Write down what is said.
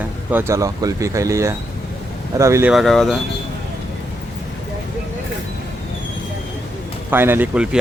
તો ચલો કુલ્ફી ખાઈ લઈએ. રવિ લેવા ગયો હતો. ફાઇનલી કુલ્ફી.